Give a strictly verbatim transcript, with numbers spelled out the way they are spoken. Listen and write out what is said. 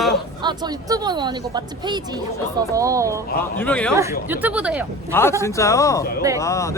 아, 저 유튜버는 아니고 맛집 페이지 있어서 아, 유명해요? 유튜브도 해요. 아, 진짜요? 네. 아,